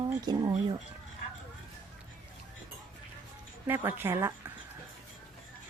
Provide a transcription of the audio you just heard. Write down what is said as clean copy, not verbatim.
กินหมูอยู่ แม่ปวดแขนละ